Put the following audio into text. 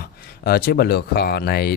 Chiếc bật lửa khò này.